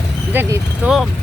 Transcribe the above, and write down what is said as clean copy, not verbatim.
Ganito.